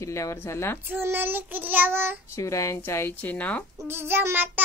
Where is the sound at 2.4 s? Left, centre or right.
Left; by 3.7 s centre.